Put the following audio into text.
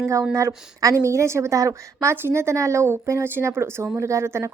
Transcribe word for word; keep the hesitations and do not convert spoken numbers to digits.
ఉన్నారు అని మీరే చెబుతారు. మా చిన్నతనాల్లో ఉప్పెన వచ్చినప్పుడు సోములు గారు తన.